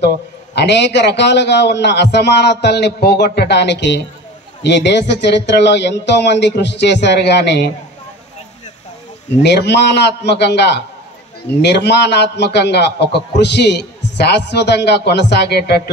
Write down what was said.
అనేక రకాలుగా ఉన్న అసమానతల్ని పోగొట్టడానికి ఈ దేశ చరిత్రలో ఎంతోమంది కృషి చేశారు. కానీ నిర్మాణాత్మకంగా ఒక కృషి శాశ్వతంగా కొనసాగేటట్లు.